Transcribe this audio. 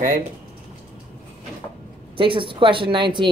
Okay? Takes us to question 19.